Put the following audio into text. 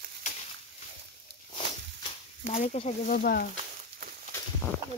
Balik ka sa baba.